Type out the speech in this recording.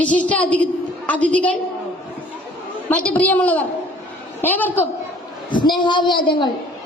വിശിഷ്ട അതിഥികൾ, മറ്റ് പ്രിയമുള്ളവർ, ഏവർക്കും സ്നേഹാഭിവാദ്യങ്ങൾ.